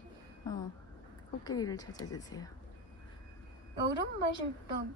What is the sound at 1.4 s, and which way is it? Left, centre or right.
Speech, centre.